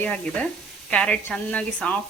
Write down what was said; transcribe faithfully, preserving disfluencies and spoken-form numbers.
ಆಗಿದೆ. ಕ್ಯಾರೆಟ್ ಚೆನ್ನಾಗಿ ಸಾಫ್ಟ್.